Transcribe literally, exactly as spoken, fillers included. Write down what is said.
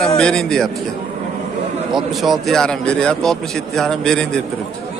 Bering deyapti. Oltmish olti yarim beryapti, oltmish yetti yarim bering deb turibdi.